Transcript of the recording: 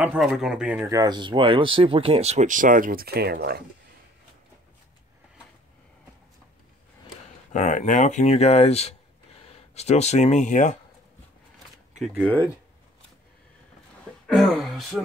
I'm probably going to be in your guys' way. Let's see if we can't switch sides with the camera. All right, now can you guys still see me? Yeah? Okay, good. So